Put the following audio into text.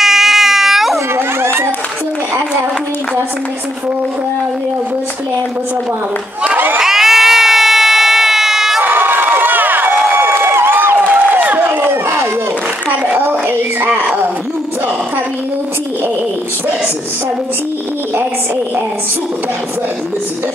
Truman, Eisenhower, Queen, Johnson, Nixon, Ford, Clinton, Bush, Clinton, Bush, Obama. Spell Ohio. O-H-I-O. Utah. U-T-A-H. Texas. T-E-X-A-S. Supercalifragilistic.